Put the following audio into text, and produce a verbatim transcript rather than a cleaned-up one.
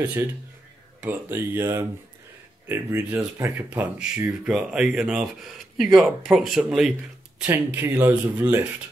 Fitted, but the um, it really does pack a punch. You've got eight and a half, you've got approximately ten kilos of lift.